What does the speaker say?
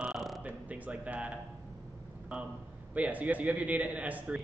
up and things like that. But yeah, so you have your data in S3.